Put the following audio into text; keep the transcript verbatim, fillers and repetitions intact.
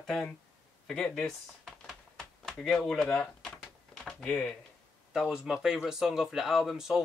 ten. Forget this. Forget all of that. Yeah. That was my favourite song off the album so